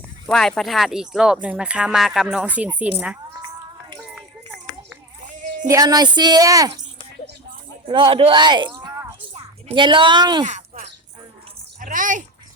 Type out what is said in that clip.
ไหว้พระธาตุอีกรอบหนึ่งนะคะ มากับน้องซินซินนะ เดี๋ยวหน่อยเสีย รอด้วย อย่าลอง อะไร